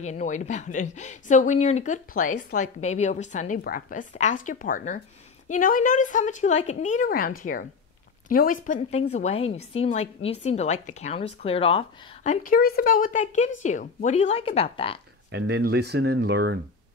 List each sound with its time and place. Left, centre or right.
0.0 s a woman's voice: left
15.3 s speech: right